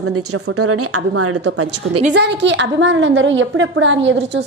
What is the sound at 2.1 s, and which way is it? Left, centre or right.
A woman's voice, right.